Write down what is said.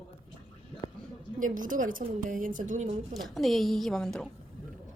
얘 무드가 미쳤는데 얘 진짜 눈이 너무 예쁘다. 근데 얘 이게 마음에 들어.